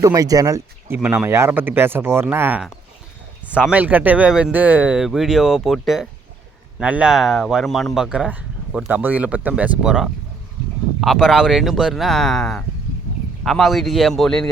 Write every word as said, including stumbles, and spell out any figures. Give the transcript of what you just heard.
To my channel. இப்போ நம்ம யாரை பற்றி பேச போகிறோன்னா, சமையல் கட்டவே வந்து வீடியோவை போட்டு நல்லா வருமானம் பார்க்குற ஒரு தம்பதிகளை பற்றி தான் பேச போகிறோம். அப்புறம் அவர் என்ன பாருன்னா, அம்மா வீட்டுக்கு ஏன் போகலன்னு.